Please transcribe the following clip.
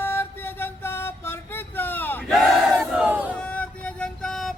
भारतीय जनता पार्टीचा, भारतीय जनता.